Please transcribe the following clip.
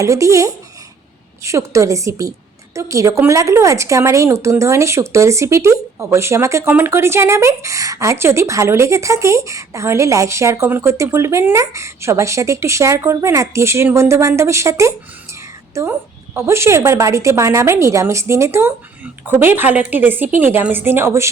আলু দিয়ে শুক্তো রেসিপি। তো কীরকম লাগলো আজকে আমার এই নতুন ধরনের শুক্তো রেসিপিটি অবশ্যই আমাকে কমেন্ট করে জানাবেন। আর যদি ভালো লেগে থাকে তাহলে like, share, comment করতে ভুলবেন না। সবার সাথে একটু শেয়ার করবেন, আত্মীয় স্বজন, বন্ধু বান্ধবের সাথে। তো অবশ্যই একবার বাড়িতে বানাবেন নিরামিষ দিনে, তো খুবই ভালো একটি রেসিপি নিরামিষ দিনে অবশ্যই।